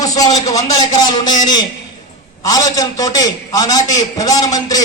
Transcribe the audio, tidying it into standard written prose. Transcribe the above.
భూస్వాములకు వందల ఎకరాలు ఉన్నాయని ఆలోచనతోటి ఆనాటి ప్రధానమంత్రి.